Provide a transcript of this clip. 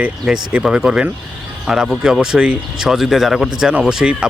Guys এভাবে করবেন। আর আপুকে অবশ্যই সহযোগিতা যারা করতে চান অবশ্যই।